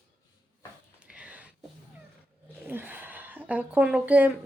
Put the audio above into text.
এখন ওকে।